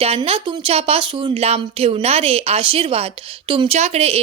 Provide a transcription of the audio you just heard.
त्यांना तुमच्यापासून लांब ठेवणारे आशीर्वाद तुमच्याकडे.